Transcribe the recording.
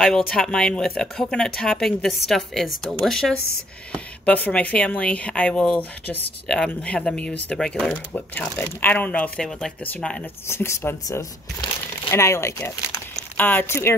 I will top mine with a coconut topping. This stuff is delicious, but for my family, I will just have them use the regular whipped topping. I don't know if they would like this or not, and it's expensive, and I like it. Two air